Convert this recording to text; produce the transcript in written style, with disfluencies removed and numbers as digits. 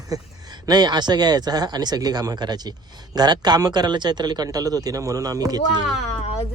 नाही, असं घ्यायचा आणि सगळी कामं करायची. घरात कामं करायला चैत्राली कंटाळत होती ना, म्हणून आम्ही घेतली.